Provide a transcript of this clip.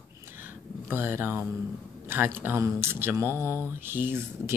But Jamal, he's